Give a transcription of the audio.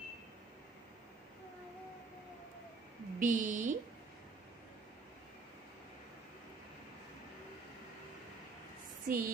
B, C.